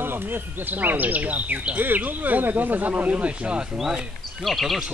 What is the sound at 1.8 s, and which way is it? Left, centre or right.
Speech, right.